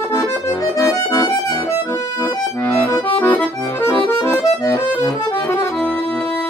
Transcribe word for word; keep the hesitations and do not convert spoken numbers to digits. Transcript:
(no speech)